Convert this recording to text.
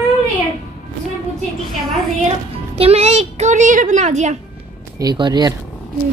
Rare उसने पूछे कि क्या बात रेयर, तो मैं एक और रेयर बना दिया। एक और रेयर।